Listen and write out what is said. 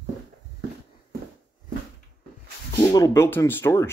Cool little built-in storage.